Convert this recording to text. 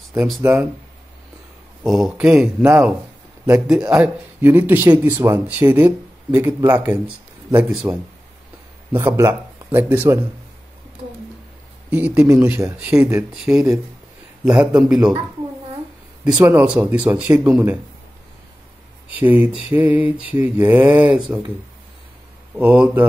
Stems down. Okay, now, you need to shade this one. Shade it, make it black ends, like this one. Naka-black, like this one. Okay. Iitimin mo siya. Shade it, shade it. Lahat ng bilog. Up muna. This one also, this one. Shade mo muna. Shade, shade, shade. Yes, okay. All the